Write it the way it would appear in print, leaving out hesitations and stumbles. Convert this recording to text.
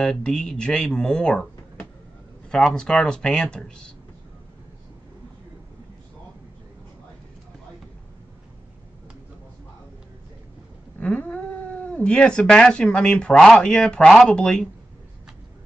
DJ Moore. Falcons, Cardinals, Panthers. Yeah, Sebastian. I mean, yeah, probably.